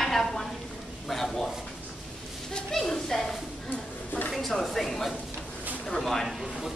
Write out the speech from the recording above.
I have one. You might have what? The thing you said. My thing's not a thing. Never mind. We'll